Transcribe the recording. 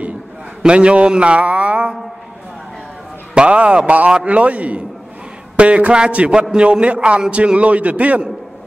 ណាញោមណា។ បើអត់លុយ ពេលខ្លះជីវិតញោមនេះអន់ជាងលុយទៅទៀត។